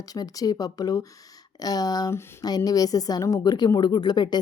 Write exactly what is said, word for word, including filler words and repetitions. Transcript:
పచ్చిమిర్చి, పప్పులు అవన్నీ వేసేసాను. ముగ్గురికి మూడు గుడ్లు పెట్టేసాను.